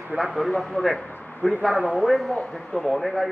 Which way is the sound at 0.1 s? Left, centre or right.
Centre.